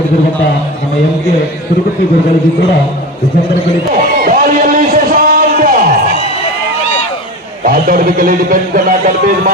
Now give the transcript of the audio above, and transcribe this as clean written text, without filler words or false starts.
ನಮ್ಮ MK Suruguppi ಗುರುಗಳಿಗೂ ಕೂಡ ಈ ಸಂದರ್ಭದಲ್ಲಿ. ದಾಳಿಯಲ್ಲಿ ಶಶಾಂಕ. ಕಾತೋಡಬೇಕಲ್ಲಿ ಡಿಫೆನ್ಸ್ ಅನ್ನ ಕನ್ಫ್ಯೂಸ್.